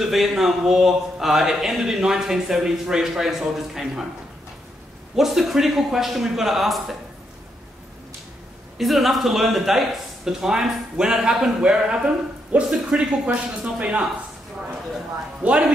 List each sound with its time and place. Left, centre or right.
0.0 s speech: centre
5.1 s speech: centre
8.7 s speech: centre
15.4 s speech: centre